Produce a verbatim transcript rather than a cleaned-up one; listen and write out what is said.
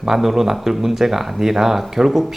만으로 놔둘 문제가 아니라 결국.